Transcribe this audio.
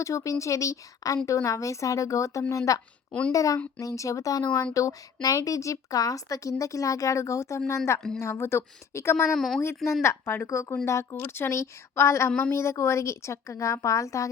చూపించేది అంటూ నవ్వేశాడు గౌతమ్ నంద. ఉండరా నేను చెబుతాను అంటూ నైటీ జిప్ కాస్త కిందకి లాగాడు గౌతమ్ నంద నవ్వుతూ. ఇక మన మోహిత్ నంద పడుకోకుండా కూర్చొని వాళ్ళ అమ్మ మీదకు ఒరిగి చక్కగా పాలు తాగి.